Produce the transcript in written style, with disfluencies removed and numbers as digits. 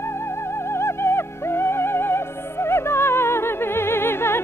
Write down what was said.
Küssen.